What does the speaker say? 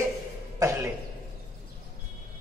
पहले।